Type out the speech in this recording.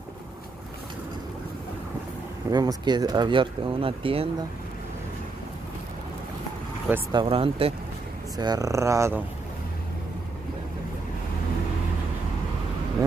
Vemos que es abierto una tienda. Restaurante cerrado.